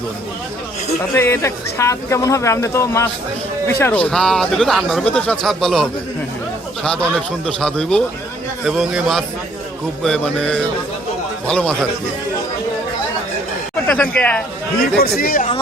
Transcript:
তাতে এটা স্বাদ কেমন হবে? আপনি তো মাছ বিশারদ। স্বাদ এটা রান্নার ভেতর স্বাদ ভালো হবে, স্বাদ অনেক সুন্দর স্বাদ হইব এবং এই মাছ খুব মানে ভালো মাছ আর কি। করতেছেন কে? ভিড় করছি।